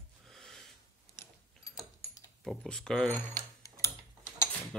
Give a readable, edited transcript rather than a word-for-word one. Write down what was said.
Попускаю.